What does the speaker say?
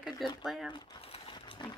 A good plan. I think